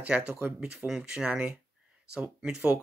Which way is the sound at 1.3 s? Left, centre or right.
Right.